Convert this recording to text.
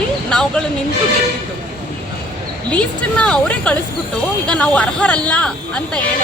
ನಾವುಗಳು ನಿಂತು ಗೆದ್ದಿದ್ದು. ಲೀಸ್ಟನ್ನ ಅವರೇ ಕಳಿಸ್ಬಿಟ್ಟು ಈಗ ನಾವು ಅರ್ಹರಲ್ಲ ಅಂತ.